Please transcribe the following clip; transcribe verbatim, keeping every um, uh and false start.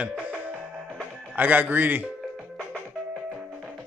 I got greedy.